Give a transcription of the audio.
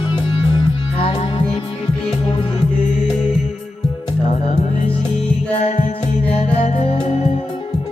한잎이 피고 지듯 덧없는 시간이 지나가도.